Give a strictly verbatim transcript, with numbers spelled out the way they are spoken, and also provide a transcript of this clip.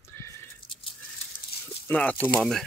No a tu mamy.